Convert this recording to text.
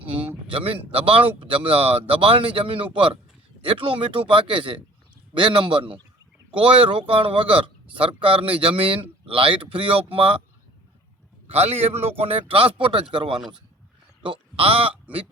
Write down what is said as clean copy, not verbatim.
જમીન દબાણની જમીન ઉપર એટલું મીઠું પાકે છે બે નંબરનું, કોઈ રોકાણ વગર સરકારની જમીન લાઇટ ફ્રી ઓફમાં, ખાલી એમ લોકોને ટ્રાન્સપોર્ટ જ કરવાનું છે. તો આ.